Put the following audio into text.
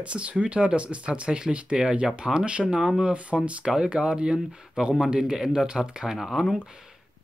Gesetzeshüter, das ist tatsächlich der japanische Name von Skull Guardian. Warum man den geändert hat, keine Ahnung.